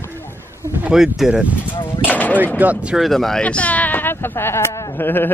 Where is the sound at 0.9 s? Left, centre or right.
Centre.